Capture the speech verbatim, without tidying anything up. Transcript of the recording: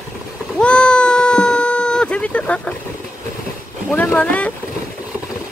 와, 재밌다. 오랜만에.